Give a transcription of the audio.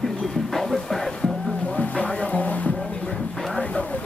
We always fast,